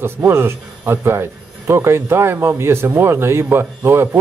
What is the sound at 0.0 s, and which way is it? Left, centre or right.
Speech, right.